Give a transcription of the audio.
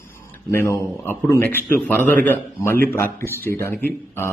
నేను అప్పుడు నెక్స్ట్ ఫర్దర్గా మళ్ళీ ప్రాక్టీస్ చేయడానికి.